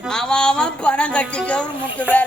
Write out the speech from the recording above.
அவன் அவன் பணம் கட்டி கவர்மெண்ட் வேலை.